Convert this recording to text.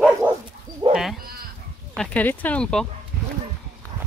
Eh? Accarezzano un po'.